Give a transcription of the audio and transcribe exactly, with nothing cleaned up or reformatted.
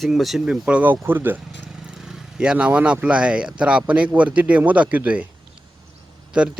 Machine Pimpalgaon Khurd या नावानं आपलं आहे. तर आपण एक वरती डेमो दाखवतोय. तर.